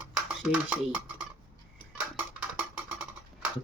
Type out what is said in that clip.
সেই সেই।